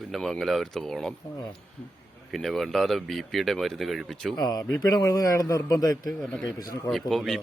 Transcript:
പിന്നെ മംഗലാപുരത്ത് പോകണം. പിന്നെ വേണ്ടാതെ BPയുടെ മരുന്ന് കഴിപ്പിച്ചു. BPയുടെ മരുന്ന് അയാൾ നിർബന്ധമായിട്ട് എന്നെ കഴിപ്പിച്ചു. ഇപ്പോൾ.